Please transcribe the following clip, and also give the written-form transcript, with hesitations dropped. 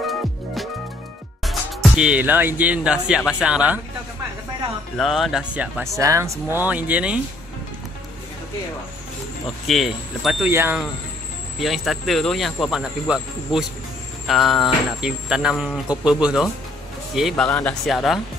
Okey, lah enjin dah siap pasang dah. Lah dah siap pasang semua enjin ni. Okey, lepas tu yang piring starter tu yang aku abang nak pergi buat boost, nak pergi tanam copper boost tu. Okey, barang dah siap dah.